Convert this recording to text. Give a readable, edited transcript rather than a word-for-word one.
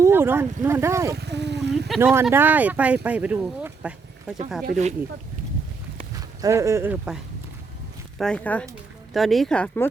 นอนได้ นอนได้ไปไปดูไปก็จะพาไปดูอีก เออเออเออไป ไปค่ะ ตอนนี้ค่ะเมื่อ